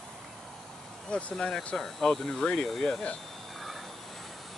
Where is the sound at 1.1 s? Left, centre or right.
Left.